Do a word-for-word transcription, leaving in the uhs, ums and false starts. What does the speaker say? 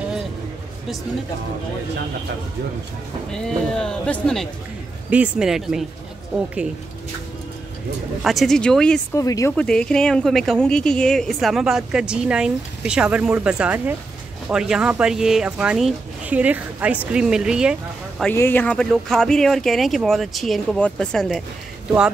बीस मिनट। बीस मिनट। बीस मिनट में, ओके। अच्छा जी, जो ये इसको वीडियो को देख रहे हैं उनको मैं कहूँगी कि ये इस्लामाबाद का जी नाइन पेशावर मोड़ बाज़ार है और यहाँ पर ये अफ़गानी शीरिख आइसक्रीम मिल रही है और ये यहाँ पर लोग खा भी रहे हैं और कह रहे हैं कि बहुत अच्छी है, इनको बहुत पसंद है। तो आप।